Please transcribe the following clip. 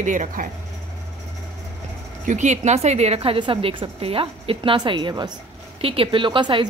दे रखा है, क्योंकि इतना सही दे रखा है जैसे आप देख सकते हैं, या इतना सही है बस, ठीक है। पिलो का साइज़।